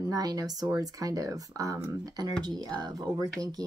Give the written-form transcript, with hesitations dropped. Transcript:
Nine of Swords kind of energy of overthinking.